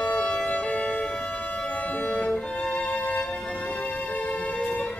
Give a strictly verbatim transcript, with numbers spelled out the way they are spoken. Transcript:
(no speech)